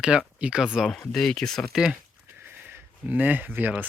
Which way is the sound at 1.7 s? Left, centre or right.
Centre.